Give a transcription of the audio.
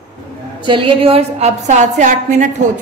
चलिए व्यूअर्स, अब 7 से 8 मिनट हो।